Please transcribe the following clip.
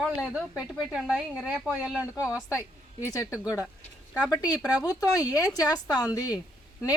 లేదు, పెట్టి పెట్టి ఉన్నాయి. ఇంక రేపో ఎల్లుండికో వస్తాయి ఈ చెట్టుకు కూడా. కాబట్టి ఈ ప్రభుత్వం ఏం చేస్తూ ఉంది?